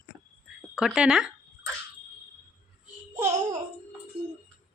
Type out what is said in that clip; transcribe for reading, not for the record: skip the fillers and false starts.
కొట్టనా?